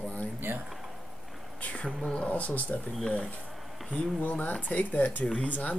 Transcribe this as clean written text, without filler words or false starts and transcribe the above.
Line. Yeah. Trimble also stepping back. He will not take that two. He's on.